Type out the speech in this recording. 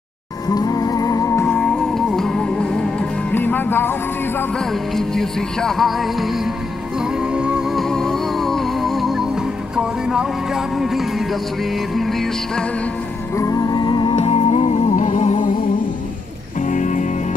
Niemand auf dieser Welt gibt dir Sicherheit. Vor den Aufgaben, die das Leben dir stellt.